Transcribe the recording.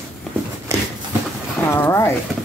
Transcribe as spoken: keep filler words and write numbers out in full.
All right.